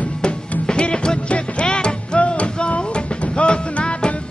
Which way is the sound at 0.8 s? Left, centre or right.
Left.